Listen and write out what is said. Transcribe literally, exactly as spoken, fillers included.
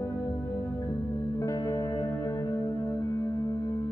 (no speech)